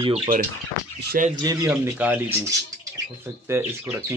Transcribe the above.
ये ऊपर शायद ये भी हम निकाल ही दें, हो सकता है इसको रखें।